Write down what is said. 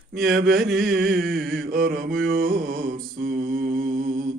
Niye beni aramıyorsun?